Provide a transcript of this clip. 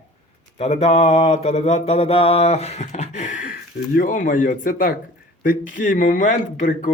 Та-да-да, та-да-да, та-да-да. Йо-моє, це так, такий момент прикольний.